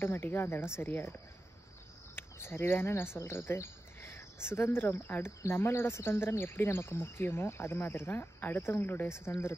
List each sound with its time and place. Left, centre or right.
0.0 s speech: left
2.1 s speech: left